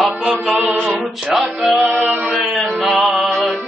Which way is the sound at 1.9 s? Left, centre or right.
Right.